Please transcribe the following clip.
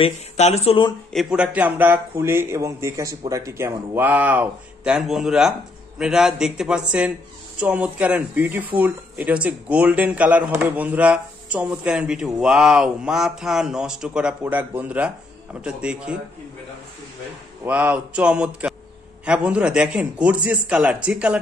তাহলে চলুন এই প্রোডাক্টটি আমরা খুলে এবং দেখে আসি প্রোডাক্টটি কেমন। ওয়াও, দেন বন্ধুরা আপনারা দেখতে পাচ্ছেন চমৎকার এন্ড বিউটিফুল, এটা হচ্ছে গোল্ডেন কালার হবে বন্ধুরা, চমৎকার and beautiful. Wow, মাথা নষ্ট করা প্রোডাক্ট বন্ধুরা, আমরা দেখি। ওয়াও, চমৎকার। হ্যাঁ বন্ধুরা দেখেন গর্জিয়াস কালার, যে কালার।